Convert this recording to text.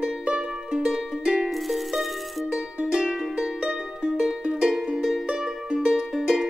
(no speech)